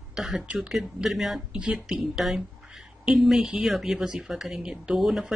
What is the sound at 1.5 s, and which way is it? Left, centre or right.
Speech, centre.